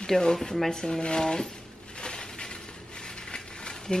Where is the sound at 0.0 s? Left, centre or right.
Centre.